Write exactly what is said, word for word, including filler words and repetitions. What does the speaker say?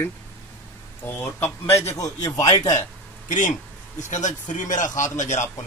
और कब मैं देखो ये व्हाइट है क्रीम, इसके अंदर फिर भी मेरा हाथ नजर आपको।